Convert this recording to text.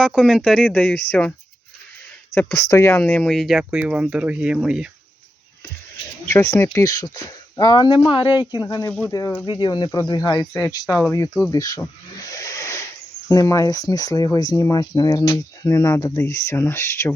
Коментарі даю, все. Це постоянні мої, дякую вам, дорогі мої. Щось не пишуть. А нема рейтинга, не буде, відео не продвигаються. Я читала в Ютубі, що немає смисла його знімати, мабуть, не треба, да і все, на що.